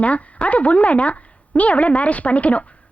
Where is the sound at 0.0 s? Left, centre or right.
Left.